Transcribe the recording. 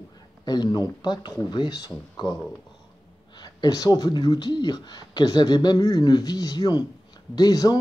Elles n'ont pas trouvé son corps. Elles sont venues nous dire qu'elles avaient même eu une vision. Des